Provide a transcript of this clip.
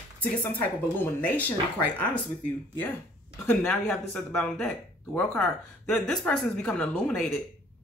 To get some type of illumination, to be quite honest with you. Yeah. Now you have this at the bottom deck. The World card. This person is becoming illuminated.